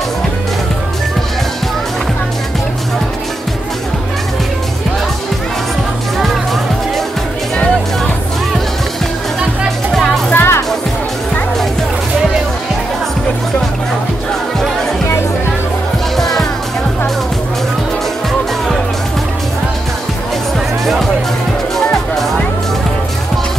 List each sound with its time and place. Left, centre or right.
6.1 s music: centre
9.9 s music: centre
10.3 s music: left
16.2 s music: centre
20.8 s music: centre